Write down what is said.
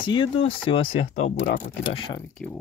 Se eu acertar o buraco aqui da chave aqui, eu vou.